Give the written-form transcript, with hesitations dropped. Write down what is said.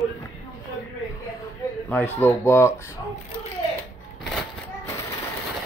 Nice little box.